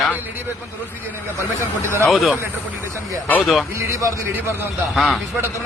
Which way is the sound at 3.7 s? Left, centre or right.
Right.